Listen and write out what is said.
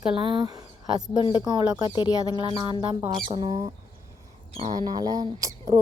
ஹஸ்பண்டுக்கும் அவ்வளோக்கா தெரியாதுங்களா, நான் தான் பார்க்கணும். அதனால்.